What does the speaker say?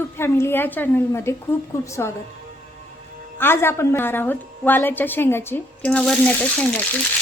Family या चॅनलमध्ये खूप खूप स्वागत. आज आपण बनवणार आहोत वालाच्या शेंगाची किंवा वरण्याच्या शेंगाची.